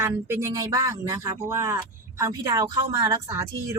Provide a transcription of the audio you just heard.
เป็นยังไงบ้างนะคะ เพราะว่าพังพี่ดาวเข้ามารักษาที่